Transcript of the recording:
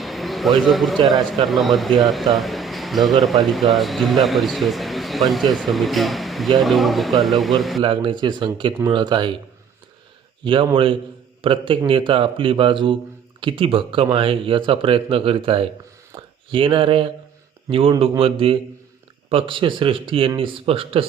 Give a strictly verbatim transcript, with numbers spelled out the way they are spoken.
वैजापूरच्या राजकारणामध्ये आता नगरपालिका, जिल्हा परिषद, पंचायत समिती या निवडणुका लवकरच लागण्याचे संकेत मिळत आहे. यामुळे प्रत्येक नेता आपली बाजू किती भक्कम आहे याचा प्रयत्न करीत आहे. येणाऱ्या निवडणुकीमध्ये पक्षश्रेष्ठी यांनी स्पष्ट.